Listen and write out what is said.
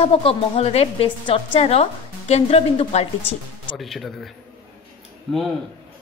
ଅଭିଭାବକ ମହଲରେ ବେଶ୍ ଚର୍ଚ୍ଚାର କେନ୍ଦ୍ରବିନ୍ଦୁ ପାଲଟିଛି। ପରିଚୟଟା ଦେବେ। ମୁଁ।